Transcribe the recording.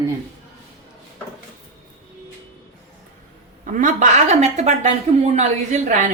నేను. అమ్మ బాగా మెత్తబడ్డానికి 3-4 విజిల్ రాని.